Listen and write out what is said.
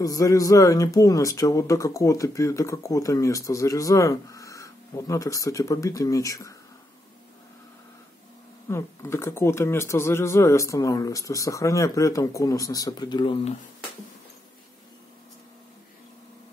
Зарезаю не полностью, а вот до какого-то места зарезаю. Вот, ну это, кстати, побитый мечик. Ну, до какого-то места зарезаю и останавливаюсь. То есть сохраняю при этом конусность определенную.